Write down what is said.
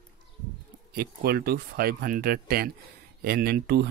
equal to 510 and then 2.